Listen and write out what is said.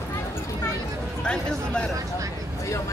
And it doesn't matter.